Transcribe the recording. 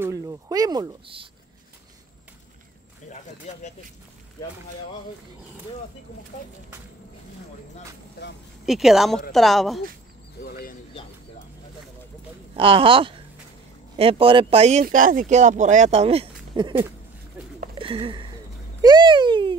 Chulo. Fuímonos. Mira, aquel día, fíjate, llegamos allá abajo y veo así como está. Original, y quedamos trabas. Ajá. El pobre país casi queda por allá también.